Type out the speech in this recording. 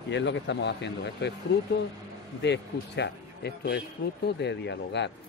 Y es lo que estamos haciendo. Esto es fruto de escuchar, esto es fruto de dialogar.